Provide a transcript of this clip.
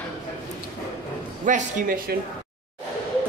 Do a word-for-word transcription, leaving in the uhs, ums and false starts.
Rescue mission.